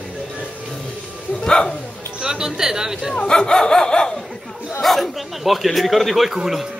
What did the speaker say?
Ce l'ha con te, Davide. Bocchia, gli ricordi qualcuno?